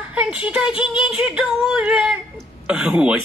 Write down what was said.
很期待今天去动物园。我。